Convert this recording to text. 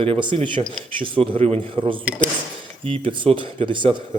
Васильовича, 600 гривень Розутець і 550.